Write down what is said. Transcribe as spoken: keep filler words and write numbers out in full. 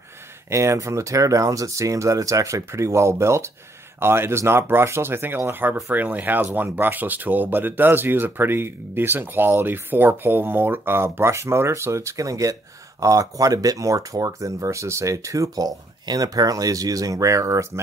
And from the teardowns, it seems that it's actually pretty well built. Uh, it is not brushless. I think only Harbor Freight only has one brushless tool, but it does use a pretty decent quality four-pole mo- uh, brush motor, so it's gonna get, uh, quite a bit more torque than versus, say, a two-pole. And apparently is using rare earth